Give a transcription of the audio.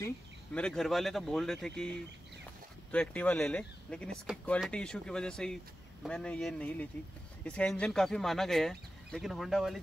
मेरे घर वाले तो बोल रहे थे कि तो एक्टिवा ले ले, लेकिन इसकी क्वालिटी इशू की वजह से ही मैंने ये नहीं ली थी। इसका इंजन काफ़ी माना गया है, लेकिन होंडा वाले।